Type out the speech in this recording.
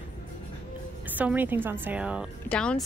So many things on sale.